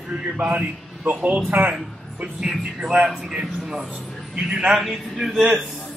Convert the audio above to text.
Through your body the whole time, which is going to keep your lats engaged the most. You do not need to do this.